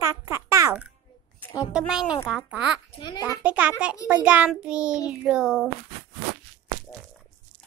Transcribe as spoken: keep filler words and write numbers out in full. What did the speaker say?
Kakak tahu. Itu mainan kakak. Tapi kakak pegang pillow.